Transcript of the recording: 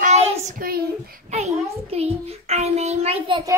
Ice cream, ice cream. I made my sister.